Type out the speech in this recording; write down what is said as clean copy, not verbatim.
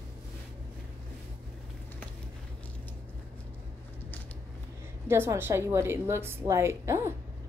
Just want to show you what it looks like.